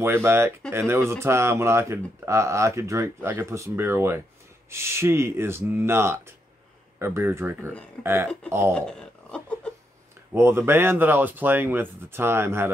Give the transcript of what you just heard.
Way back, and there was a time when I could drink, I could put some beer away. She is not a beer drinker at all. Well, the band that I was playing with at the time had